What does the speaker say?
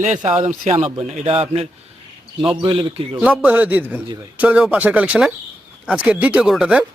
চাওয়া দাম 96 না, এটা আপনার 90 হলে বিক্রি করবো। 90 হলে দিয়ে দিবেন। জি ভাই। চলে যাবো পাশের কালেকশনে। আজকের দ্বিতীয় গরুটাতে।